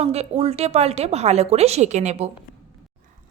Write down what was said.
সঙ্গে উল্টে পাল্টে ভালো করে সেঁকে নেব।